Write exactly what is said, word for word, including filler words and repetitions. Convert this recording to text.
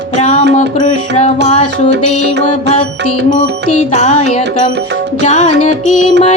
Ramakrishna Vasudev भक्तिमुक्तिदायकं Janaki.